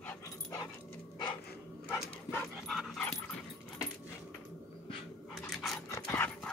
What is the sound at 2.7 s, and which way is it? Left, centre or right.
Dog, centre.